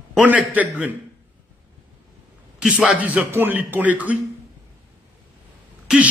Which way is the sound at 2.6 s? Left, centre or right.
Centre.